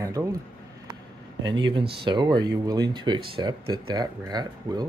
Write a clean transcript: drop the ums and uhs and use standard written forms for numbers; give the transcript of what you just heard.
Handled? And even so, are you willing to accept that that rat will